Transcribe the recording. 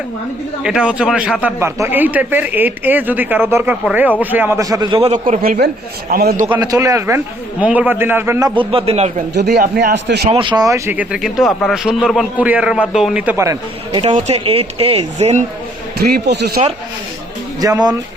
এটা হচ্ছে মানে 7-8 বার। তো এই টাইপের 8A যদি কারো দরকার পড়ে, অবশ্যই আমাদের সাথে যোগাযোগ করে ফেলবেন, আমাদের দোকানে চলে আসবেন। মঙ্গলবার দিন আসবেন না, বুধবার দিন আসবেন। যদি আপনি আসতে সমস্যা হয়, সেক্ষেত্রে কিন্তু আপনারা সুন্দরবন কুরিয়ারের মাধ্যমেও নিতে পারেন। এটা হচ্ছে 8A Gen 3 processor, যেমন।